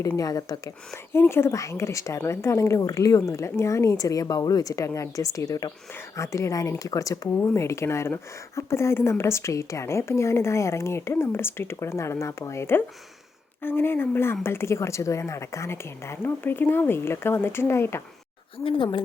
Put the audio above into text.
വീടിന്റെ അകത്തൊക്കെ. എനിക്കത് ഭയങ്കര ഇഷ്ടമായിരുന്നു. എന്താണെങ്കിലും ഉരുളിയൊന്നുമില്ല, ഞാൻ ഈ ചെറിയ ബൗൾ വെച്ചിട്ട് അങ്ങ് അഡ്ജസ്റ്റ് ചെയ്തു കേട്ടോ. അതിലിടാൻ എനിക്ക് കുറച്ച് പൂവ് മേടിക്കണമായിരുന്നു. അപ്പോൾ ഇതാ ഇത് നമ്മുടെ സ്ട്രീറ്റാണ്. അപ്പോൾ ഞാനിതാ ഇറങ്ങിയിട്ട് നമ്മുടെ സ്ട്രീറ്റിൽ കൂടെ നടന്നാൽ പോയത്. അങ്ങനെ നമ്മൾ അമ്പലത്തേക്ക് കുറച്ച് ദൂരം നടക്കാനൊക്കെ ഉണ്ടായിരുന്നു. അപ്പോഴേക്കും ആ വെയിലൊക്കെ വന്നിട്ടുണ്ടായിട്ടാണ്. അങ്ങനെ നമ്മൾ.